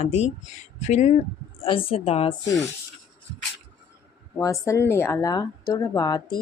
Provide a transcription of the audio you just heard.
Fill अजदासी। वसल्ली अला तुरबाती।